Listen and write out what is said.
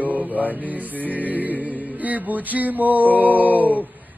Jehova Nissi. Ibu chi m o.